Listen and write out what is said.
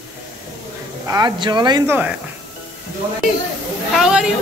आज जॉलाइन तो है। How are you?